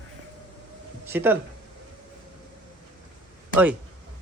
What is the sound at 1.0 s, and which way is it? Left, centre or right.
Speech, centre.